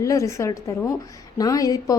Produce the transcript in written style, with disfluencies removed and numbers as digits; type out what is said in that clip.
Result தரும். நான் இப்போ.